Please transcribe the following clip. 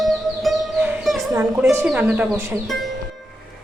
স্নান করে এসে রান্নাটা বসাই।